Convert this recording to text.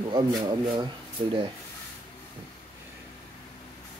Âm là âm từ đề.